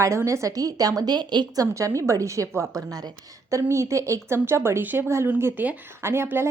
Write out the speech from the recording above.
वाढवण्यासाठी त्यामध्ये 1 चमचा मी बडीशेप वापरणार आहे. तर मी इथे 1 चमचा बडीशेप घालून घेते आणि आपल्याला.